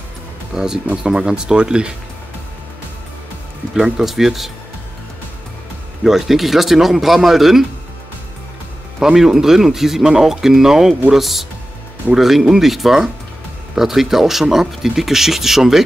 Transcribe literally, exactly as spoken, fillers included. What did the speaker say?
Da sieht man es nochmal ganz deutlich, wie blank das wird. Ja, ich denke, ich lasse den noch ein paar Mal drin. Ein paar Minuten drin. Und hier sieht man auch genau, wo das, wo der Ring undicht war. Da trägt er auch schon ab. Die dicke Schicht ist schon weg.